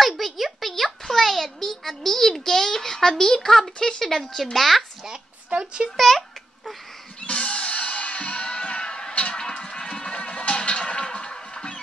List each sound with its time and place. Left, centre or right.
0.0 s a sound: centre
4.0 s speech: centre
5.5 s a sound: right
5.9 s babbling: centre
7.2 s music: left
9.4 s run: left
10.9 s music: left